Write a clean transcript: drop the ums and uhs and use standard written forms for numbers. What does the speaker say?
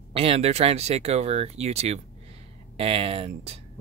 And they're trying to take over YouTube. And